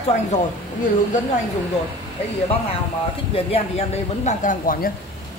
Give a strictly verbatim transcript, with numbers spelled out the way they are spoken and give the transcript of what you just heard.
Cho anh rồi, cũng như hướng dẫn cho anh dùng rồi. Đấy thì bác nào mà thích viền đen thì em đây vẫn đang đang còn nhé.